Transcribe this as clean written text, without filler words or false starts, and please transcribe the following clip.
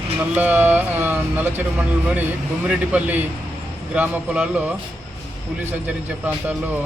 నల్లచెరువు మండలంలోని బొమ్మిరెడ్డిపల్లి గ్రామ పొలాల్లో పులి సంచరించే ప్రాంతాల్లో.